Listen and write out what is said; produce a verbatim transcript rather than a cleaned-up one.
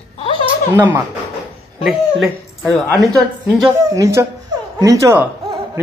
ఉండమ్మా, లే లే, అదిగో ఆ నించో నించో నించో నించో.